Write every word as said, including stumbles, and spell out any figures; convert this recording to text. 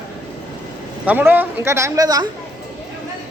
తమ్ముడు, ఇంకా టైం లేదా?